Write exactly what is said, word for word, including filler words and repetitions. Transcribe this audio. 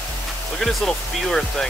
Look at this little feeler thing.